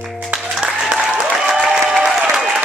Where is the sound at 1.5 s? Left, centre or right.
Centre.